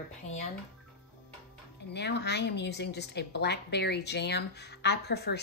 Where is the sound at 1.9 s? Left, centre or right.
Left.